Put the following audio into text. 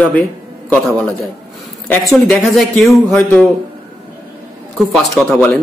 কিভাবে কথা বলা যায়। অ্যাকচুয়ালি দেখা যায় কেউ হয়তো খুব ফাস্ট কথা বলেন।